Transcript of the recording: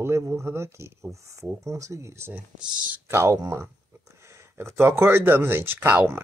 Levantar daqui. Eu vou conseguir, gente. Calma. Eu tô acordando, gente. Calma.